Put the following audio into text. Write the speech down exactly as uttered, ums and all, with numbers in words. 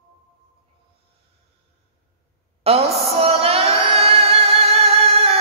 الصلاة.